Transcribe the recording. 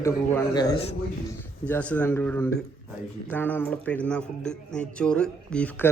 പോവാണ് guys. Jazz തന്റെ വീടുണ്ട്. ഇതാണ് നമ്മളെ പെരുന്നാൾ ഫുഡ്, നെയ്ച്ചോറ്, ബീഫ് കറി.